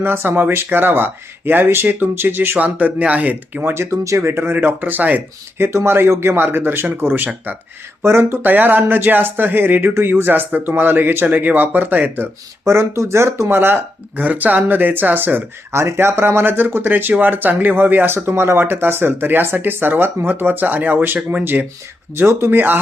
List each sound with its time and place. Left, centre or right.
0.0 s speech: right
3.8 s speech: right
4.5 s speech: right
5.5 s speech: right
12.6 s speech: right
14.2 s speech: right
15.7 s speech: right
22.3 s speech: right